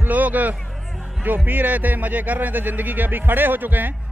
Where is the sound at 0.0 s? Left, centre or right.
Right.